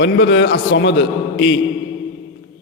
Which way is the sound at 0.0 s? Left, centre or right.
Left.